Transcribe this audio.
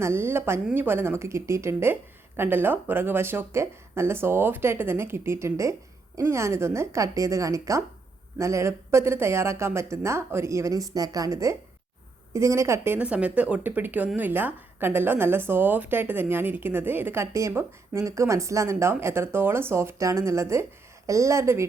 നല്ല പഞ്ഞി പോലെ നമുക്ക് കിട്ടിയിട്ടുണ്ട്. കണ്ടല്ലോ, പുറകു വശമൊക്കെ നല്ല സോഫ്റ്റായിട്ട് തന്നെ കിട്ടിയിട്ടുണ്ട്. ഇനി ഞാനിതൊന്ന് കട്ട് ചെയ്ത് കാണിക്കാം. നല്ല എളുപ്പത്തിൽ തയ്യാറാക്കാൻ പറ്റുന്ന ഒരു ഈവനിങ് സ്നാക്കാണിത്. ഇതിങ്ങനെ കട്ട് ചെയ്യുന്ന സമയത്ത് ഒട്ടിപ്പിടിക്കൊന്നുമില്ല. കണ്ടല്ലോ, നല്ല സോഫ്റ്റായിട്ട് തന്നെയാണ് ഇരിക്കുന്നത്. ഇത് കട്ട് ചെയ്യുമ്പം നിങ്ങൾക്ക് മനസ്സിലാകുന്നുണ്ടാവും എത്രത്തോളം സോഫ്റ്റാണെന്നുള്ളത്. എല്ലാവരുടെ